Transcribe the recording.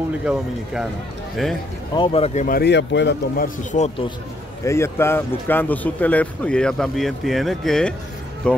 República Dominicana, ¿eh? Vamos para que María pueda tomar sus fotos. Ella está buscando su teléfono y ella también tiene que tomar.